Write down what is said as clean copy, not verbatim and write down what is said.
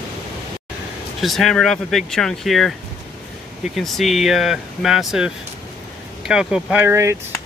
Just hammered off a big chunk here. You can see massive chalcopyrite.